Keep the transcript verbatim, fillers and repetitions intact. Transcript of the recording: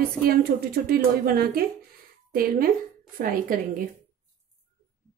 इसकी हम छोटी छोटी लोई बना के तेल में फ्राई करेंगे।